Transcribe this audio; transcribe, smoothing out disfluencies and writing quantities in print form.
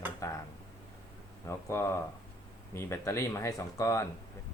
ต่างๆ แล้วก็ มีแบตเตอรี่มาให้ 2 ก้อน